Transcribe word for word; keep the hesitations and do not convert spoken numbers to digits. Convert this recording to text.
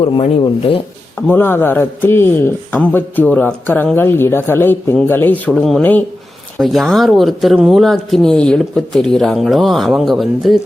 ஒரு மணி உண்டு. மூலாதாரத்தில் ஐம்பத்தி ஒரு அக்கரங்கள், இடகலை, பிங்கலை, சுழுமுனை. யார் ஒருத்தர் மூலாக்கினியை எழுப்ப தெரிகிறாங்களோ அவங்க வந்து.